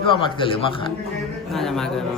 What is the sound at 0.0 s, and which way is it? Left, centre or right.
Speech, centre.